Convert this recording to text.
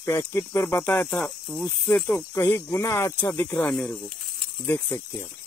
Packet पर बताया था उससे तो कहीं गुना अच्छा दिख रहा है मेरे को, देख सकते हैं आप।